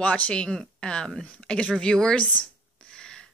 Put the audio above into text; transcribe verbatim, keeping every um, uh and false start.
Watching, um, I guess, reviewers.